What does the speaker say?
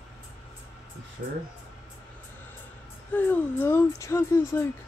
You sure? I don't know. Chuck is like.